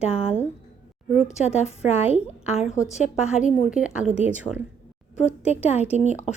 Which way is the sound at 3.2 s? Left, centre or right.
Centre.